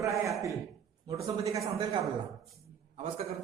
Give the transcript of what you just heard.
आहे आतील मोटर संबंधी काय सांगता येईल का आपल्याला? आवाज का करतो?